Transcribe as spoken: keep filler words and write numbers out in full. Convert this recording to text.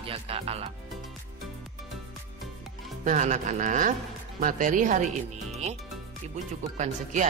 Jaga alam. Nah, anak-anak, materi hari ini Ibu cukupkan sekian.